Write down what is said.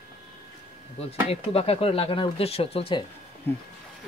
বলছি একটু বাঁকা করে লাগানোর উদ্দেশ্য চলছে।